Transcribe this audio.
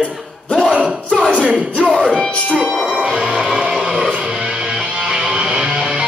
1,000 yard strike.